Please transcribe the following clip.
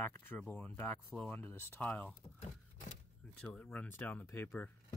Back dribble and backflow onto this tile until it runs down the paper.